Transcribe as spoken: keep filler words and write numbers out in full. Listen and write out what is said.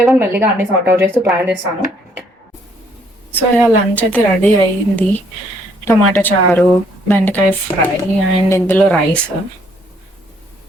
మెల్లిగా అన్ని sort out చేస్తూ ప్లాన్ చేస్తాను. So yeah, lunch అయితే రెడీ అయ్యింది. టమాటా చారు, బెండకాయ ఫ్రై అండ్ ఇందులో రైస్.